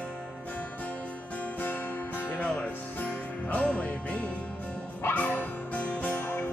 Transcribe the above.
You know, it's only me.